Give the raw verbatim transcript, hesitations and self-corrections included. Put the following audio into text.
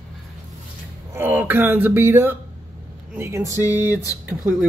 All kinds of beat up. You can see it's completely